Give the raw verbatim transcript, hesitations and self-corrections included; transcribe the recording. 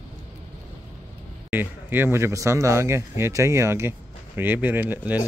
ये मुझे पसंद आ गया, ये चाहिए आगे, तो ये भी ले ले।